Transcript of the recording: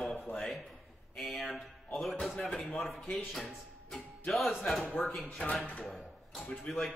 Play, and although it doesn't have any modifications, it does have a working chime coil, which we like.